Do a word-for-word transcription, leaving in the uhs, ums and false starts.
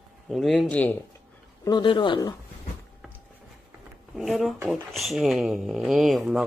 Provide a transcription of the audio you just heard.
우리 애기. 일로 내려와, 일로. 내려와. 옳지. 엄마가.